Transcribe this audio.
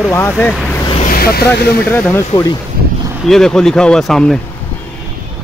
और वहाँ से 17 किलोमीटर है धनुषकोडी। ये देखो लिखा हुआ है सामने।